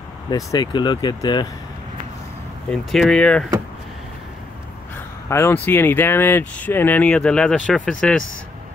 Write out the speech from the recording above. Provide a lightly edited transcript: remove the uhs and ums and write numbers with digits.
Let's take a look at the interior. I don't see any damage in any of the leather surfaces.